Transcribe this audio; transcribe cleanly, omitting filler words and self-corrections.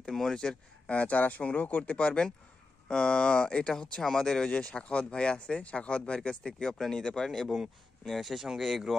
মরিচের চারা সংগ্রহ করতে পারবেন। এটা হচ্ছে আমাদের ওই যে সাখাওয়াত ভাই আছে, সাখাওয়াত ভাইয়ের কাছ থেকে আপনারা নিতে পারেন এবং সেই সঙ্গে এগ্রো।